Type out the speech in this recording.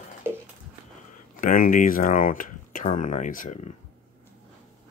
Bendy's out. Terminize him.